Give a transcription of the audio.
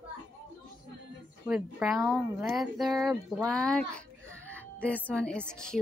With brown leather, black. This one is cute.